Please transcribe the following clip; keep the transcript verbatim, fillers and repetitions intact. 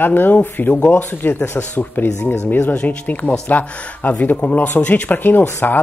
Ah, não, filho, eu gosto de, dessas surpresinhas mesmo, a gente tem que mostrar a vida como nós somos. Gente, pra quem não sabe,